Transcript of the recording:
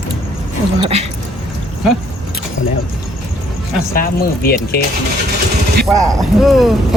พอแล้ว อ่ะ สามมื้อเปลี่ยนเค้ก ว่า